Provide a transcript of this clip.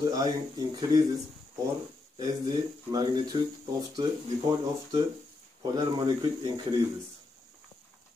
The ion increases or as the magnitude of the dipole of the polar molecule increases.